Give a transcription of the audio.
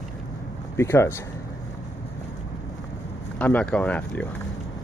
Because I'm not going after you.